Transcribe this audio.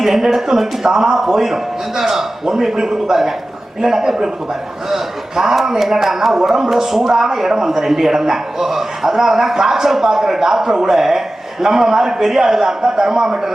ரெண்டு இடத்தை நோக்கி தானா போயிடும். ஒண்ணு இப்படி கொடுத்து பாருங்க, இல்லைனாக்கா இப்படி கொடுத்து பாருங்க. காரணம் என்னடான்னா உடம்புல சூடான இடம் அந்த ரெண்டு இடம் தான். அதனாலதான் காய்ச்சல் பார்க்கிற டாக்டர் கூட நம்மள மாதிரி பெரிய ஆளுகளா இருந்தா தெர்மாமீட்டர்.